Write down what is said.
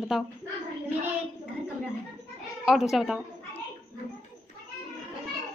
बताओ। मेरे एक घर कमरा है। और दूसरा बताओ।